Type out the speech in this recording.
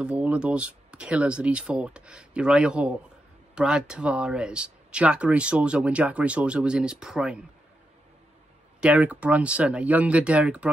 Of all of those killers that he's fought, Uriah Hall, Brad Tavares, Jacare Souza when Jacare Souza was in his prime, Derek Brunson, a younger Derek Brunson.